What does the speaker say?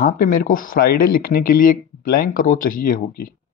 यहाँ पे मेरे को फ्राइडे लिखने के लिए एक ब्लैंक रो चाहिए होगी।